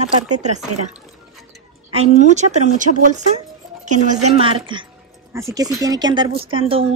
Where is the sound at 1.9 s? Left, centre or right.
Right.